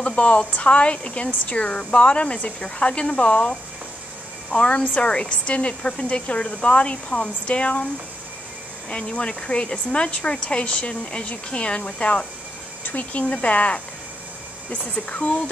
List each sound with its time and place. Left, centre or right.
0.0 s a sound: left
0.4 s speech: left
8.9 s speech: left
15.0 s speech: left